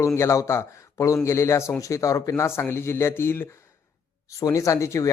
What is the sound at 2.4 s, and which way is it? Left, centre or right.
Speech, left.